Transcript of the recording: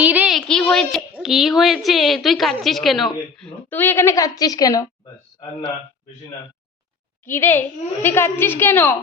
কি রে, কি হয়েছে? কি হয়েছে? তুই কাঁদছিস কেন? তুই এখানে কাঁদছিস কেন? আর না, বেশি না। কি রে, তুই কাঁদছিস কেন?